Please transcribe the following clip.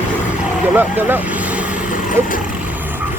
เกือบแล้วเกือบแล้ว อึ๊บ